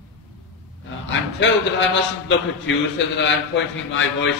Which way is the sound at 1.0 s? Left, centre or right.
Left.